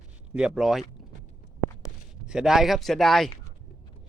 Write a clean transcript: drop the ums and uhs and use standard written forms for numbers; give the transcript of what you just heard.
เรียบร้อย เสียดายครับเสียดาย